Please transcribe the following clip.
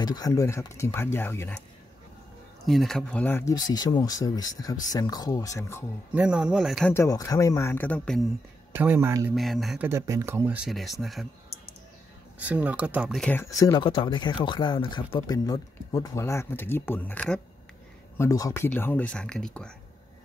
ทุกท่านด้วยนะครับ จริงๆ part ยาวอยู่นะ นี่นะครับ หัวลาก 24 ชั่วโมง service นะครับ Senco Senco แน่นอนว่าหลายท่านจะบอกถ้าไม่ MAN ก็ต้องเป็นถ้าไม่ MAN หรือ MAN นะฮะก็จะเป็นของ Mercedes นะครับ ซึ่งเราก็ตอบได้แค่คร่าวๆนะครับ ว่าเป็นรถหัวลากมาจากญี่ปุ่นนะครับ มาดูcockpit หรือห้องโดยสารกันดีกว่า